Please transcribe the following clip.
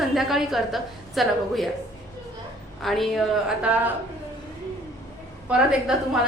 संध्याकाळी करतं. चला बघूया. आणि आता परत एकदा तुम्हाला.